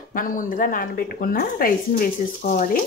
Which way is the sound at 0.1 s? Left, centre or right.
Left.